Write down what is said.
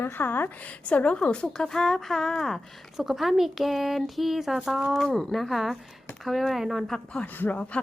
นะคะส่วนเรื่องของสุขภาพค่ะ สุขภาพมีเกณฑ์ที่จะต้องนะคะเขาเรียกว่าอะไรนอนพักผ่อนรอพัก